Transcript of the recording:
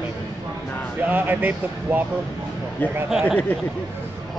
Nah. Yeah, I vaped the Whopper. I got that.